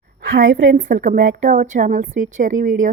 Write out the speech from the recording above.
Hi friends, welcome back to our channel Sweet Cherry Videos.